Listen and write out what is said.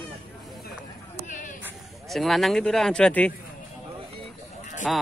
Sing lanang iki piro, Mas Adi?